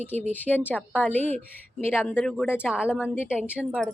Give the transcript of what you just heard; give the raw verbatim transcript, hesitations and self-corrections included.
మీకు ఈ విషయం చెప్పాలి, మీరందరూ కూడా చాలామంది టెన్షన్ పడుతున్నారు.